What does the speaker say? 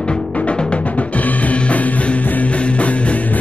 (no speech)